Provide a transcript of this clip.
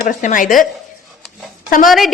പ്രശ്നമായത്. സംഭവം.